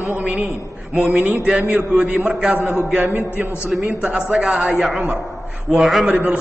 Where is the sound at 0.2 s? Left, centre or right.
Right.